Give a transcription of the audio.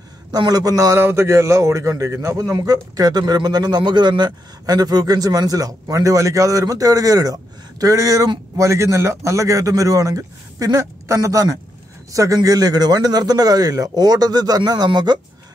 നമ്മളിപ്പോൾ നാലാമത്തെ ഗിയറിലാണ് ഓടിക്കൊണ്ടിരിക്കുന്നത്. അപ്പം നമുക്ക് കയറ്റം വരുമ്പം തന്നെ നമുക്ക് തന്നെ അതിന്റെ ഫ്രീക്വൻസി മനസ്സിലാവും. വണ്ടി വലിക്കാതെ വരുമ്പോൾ തേർഡ് ഗിയർ ഇടുക. തേർഡ് ഗിയറും വലിക്കുന്നില്ല, നല്ല കയറ്റം വരുവാണെങ്കിൽ പിന്നെ തന്നെ തന്നെ സെക്കൻഡ് ഗിയറിലേക്ക് ഇടുക. വണ്ടി നിർത്തേണ്ട കാര്യമില്ല, ഓട്ടത്തിൽ തന്നെ നമുക്ക്.